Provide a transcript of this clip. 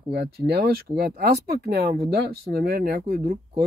Когато ти нямаш, когато аз пък нямам вода, ще намеря някой друг, който